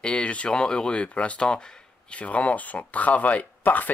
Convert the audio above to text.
Et je suis vraiment heureux. Pour l'instant, il fait vraiment son travail parfaitement.